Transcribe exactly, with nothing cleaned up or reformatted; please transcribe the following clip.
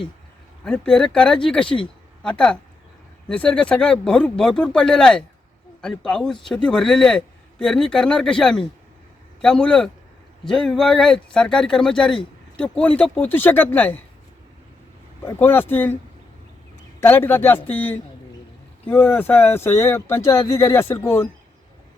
आणि पेर करायची कशी? आता निसर्ग सगळा भर भरपूर पडलेला आहे आणि पाऊस, शेती भरलेली आहे. पेरणी करणार कशी आम्ही? त्यामुळं जे विभाग आहेत, सरकारी कर्मचारी, ते कोण इथं पोचू शकत नाही. कोण असतील, तलाठी ताते असतील किंवा स स- हे पंचायत अधिकारी असेल कोण.